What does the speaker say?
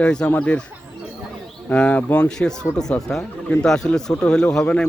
হয়েছে আমাদের বংশের ছোট চাচা, কিন্তু আসলে ছোট হলেও হবে না।